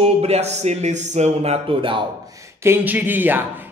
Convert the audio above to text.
Sobre a seleção natural. Quem diria?